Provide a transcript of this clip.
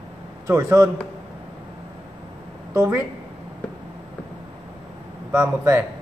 Chổi sơn, tô vít và một rẻ.